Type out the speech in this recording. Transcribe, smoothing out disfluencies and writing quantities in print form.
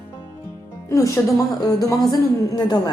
Ну, що до магазину недалеко.